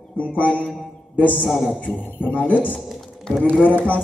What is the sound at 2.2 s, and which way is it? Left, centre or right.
Speech, left.